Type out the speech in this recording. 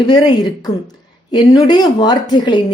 நிறைவேற இருக்கும். என்னுடைய வார்த்தைகளை.